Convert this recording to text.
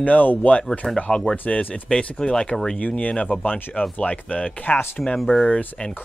Know what Return to Hogwarts is. It's basically like a reunion of a bunch of like the cast members and